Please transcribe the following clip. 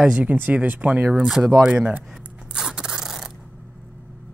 As you can see, there's plenty of room for the body in there.